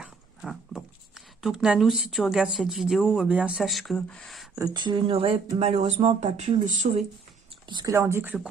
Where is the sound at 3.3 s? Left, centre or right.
Right.